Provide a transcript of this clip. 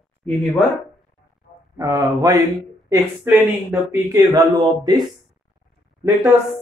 in your while explaining the pK value of this. Let us